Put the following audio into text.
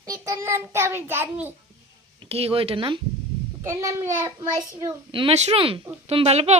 এটার নামটা আমি জানি। কি গো এটার নাম? এটার নাম মাশরুম। মাশরুম তুমি ভালো পাও?